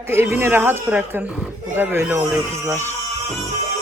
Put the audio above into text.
Evini rahat bırakın. Bu da böyle oluyor kızlar.